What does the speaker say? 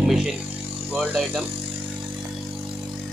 Machine gold item.